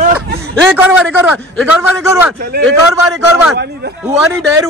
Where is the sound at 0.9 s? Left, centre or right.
Centre.